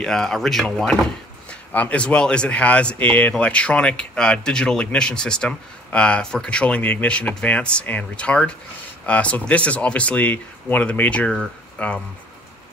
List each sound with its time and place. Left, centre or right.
0.0 s speech: centre
1.5 s speech: centre